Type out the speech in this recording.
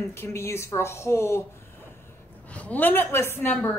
It can be used for a whole limitless number